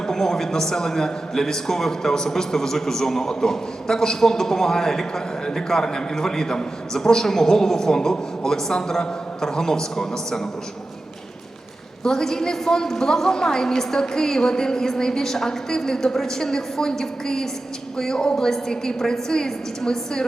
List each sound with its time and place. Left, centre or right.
0.1 s a man's voice: centre
12.0 s a man's voice: centre